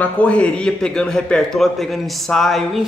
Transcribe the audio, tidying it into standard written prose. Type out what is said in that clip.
Na correria, pegando repertório, pegando ensaio,